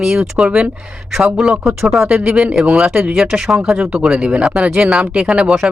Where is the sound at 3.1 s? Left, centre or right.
Centre.